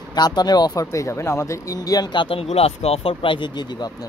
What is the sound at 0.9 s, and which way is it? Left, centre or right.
Speech, left.